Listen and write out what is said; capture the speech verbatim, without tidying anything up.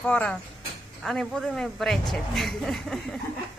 Хора, а не будеме бречет.